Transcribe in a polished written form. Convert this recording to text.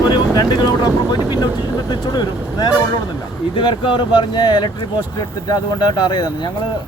ഒരു 2 കിലോമീറ്റർ അപ്പുറം പോയിട്ട് പിന്നെ തിരിച്ചോട് വരും, നേരെ കൊണ്ടുവിടുന്നില്ല. ഇതുവരെക്കും അവർ പറഞ്ഞ ഇലക്ട്രിക് പോസ്റ്റ് എടുത്തിട്ട് അതുകൊണ്ടാണ് ടാർ ചെയ്തത്. ഞങ്ങൾ.